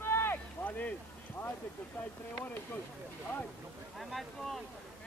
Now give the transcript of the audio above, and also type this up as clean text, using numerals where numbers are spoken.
Vale, haide că stai 3 ore jos. Hai! Hai mai sus!